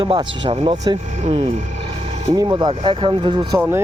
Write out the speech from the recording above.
Zobaczysz, a w nocy? I mimo tak, ekran wyrzucony.